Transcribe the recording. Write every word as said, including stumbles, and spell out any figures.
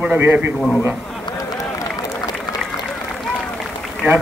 बड़ा V I P कौन होगा? यहाँ।